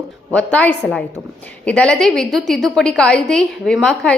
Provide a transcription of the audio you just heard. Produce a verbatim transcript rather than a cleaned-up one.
ಒತ್ತಾಯಿಸಲಾಯಿತು. ಇದಲ್ಲದೆ ವಿದ್ಯುತ್ ತಿದ್ದುಪಡಿ ಕಾಯ್ದೆ, ವಿಮಾ ಕಾಯ್ದೆ.